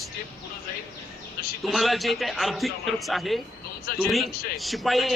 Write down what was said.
तुम्हाला जे काही आर्थिक खर्च आहे, तुम्ही शिपाई.